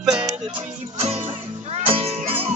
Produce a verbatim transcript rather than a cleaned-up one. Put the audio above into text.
Père et puis.